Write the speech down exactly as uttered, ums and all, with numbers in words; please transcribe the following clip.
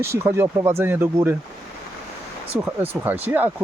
Jeśli chodzi o prowadzenie do góry, słuchajcie, ja akurat